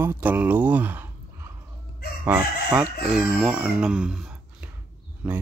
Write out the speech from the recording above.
Telu, papat, lima, enam. Nah.